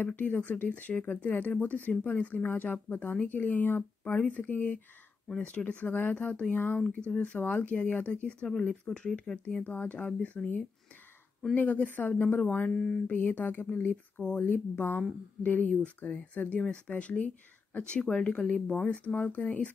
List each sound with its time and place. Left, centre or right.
0.0 s speech: left; by 9.4 s centre
9.7 s speech: left
12.4 s speech: left
12.7 s speech: centre
13.0 s speech: left